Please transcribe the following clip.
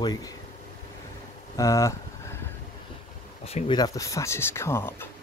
Week. I think we'd have the fattest carp.